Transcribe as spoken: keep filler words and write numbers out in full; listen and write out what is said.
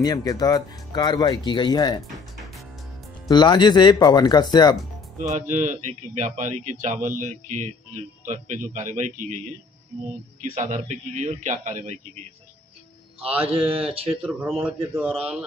नियम के तहत कार्रवाई की गई है। लांजी से पवन कश्यप। तो आज एक व्यापारी के चावल के ट्रक पे जो कार्रवाई की गई है वो किस आधार पे की गई है और क्या कार्रवाई की गई है सर? आज क्षेत्र भ्रमण के दौरान।